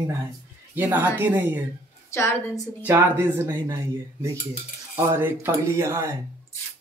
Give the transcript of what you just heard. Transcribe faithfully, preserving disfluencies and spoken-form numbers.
नहाए, ये नहाती नहीं है, चार दिन से नहीं, चार दिन से नहीं नहाई है देखिए। और एक पगली यहाँ है।